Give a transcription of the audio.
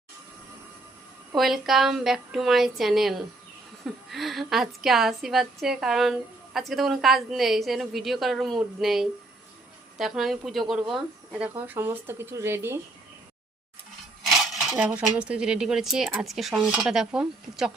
Welcome back to my channel. আজকে হাসি পাচ্ছে, কারণ আজকে তো কোনো কাজ নেই, সেই জন্য ভিডিও করারও মুড নেই। তো এখন আমি পুজো করব। এ দেখো সমস্ত কিছু রেডি, দেখো সমস্ত কিছু রেডি করেছি। আজকে শঙ্খটা দেখো কি।